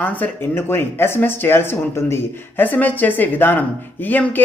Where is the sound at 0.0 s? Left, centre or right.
Left.